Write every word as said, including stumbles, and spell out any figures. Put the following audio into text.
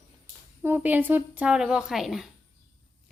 โอ้เปลี่ยนชุดเช้าได้บ่ไข่นะ